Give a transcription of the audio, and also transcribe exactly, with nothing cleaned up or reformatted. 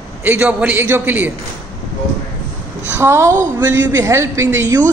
एक जॉब वाली, एक जॉब के लिए। How will you be helping the youth?